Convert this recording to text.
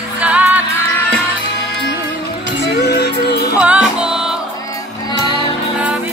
O amor.